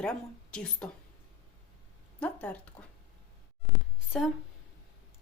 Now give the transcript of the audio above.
Тремо тісто на тертку. Все.